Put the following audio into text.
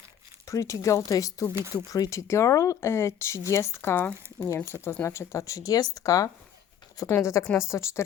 Pretty Girl to jest To Be Too Pretty Girl. 30, nie wiem, co to znaczy ta 30. Wygląda tak na 140.